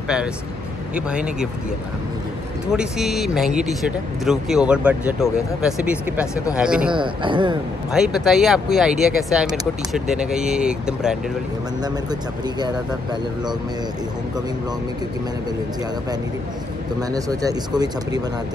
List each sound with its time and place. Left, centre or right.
0.9 s speech: centre
2.7 s speech: centre
6.9 s speech: centre
7.9 s speech: centre
11.8 s speech: centre
17.1 s speech: centre